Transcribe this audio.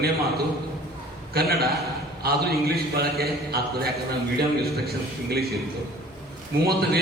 ಮಾತು ಕನ್ನಡ ಆದರೂ ಇಂಗ್ಲೀಷ್ ಬಳಕೆ ಆಗ್ತದೆ, ಯಾಕಂದ್ರೆ medium instruction English ಇತ್ತು. 30.